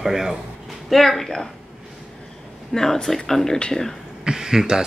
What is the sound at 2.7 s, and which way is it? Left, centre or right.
Speech, centre.